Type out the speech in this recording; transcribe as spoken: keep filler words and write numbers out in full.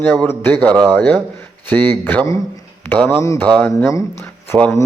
వృద్ధికరాయ శీఘ్రం ధనం ధాన్యం స్వర్ణ.